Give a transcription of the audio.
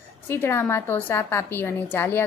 શીતળામા તો શાપ આપી અને ચાલ્યા.